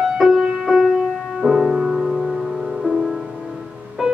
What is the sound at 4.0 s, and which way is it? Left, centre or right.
Music, centre.